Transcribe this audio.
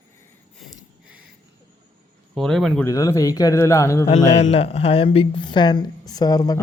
കുറേ പെൺകുട്ടി ഇതെല്ലാം ഫേക്ക് ആയിട്ട് വല്ല ആണുങ്ങൾ. അല്ല അല്ല, I am big fan sir.